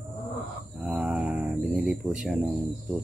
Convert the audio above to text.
Binili po siya ng